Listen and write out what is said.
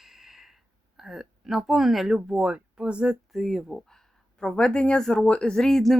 Наповнення любові, позитиву, проведення з рідними.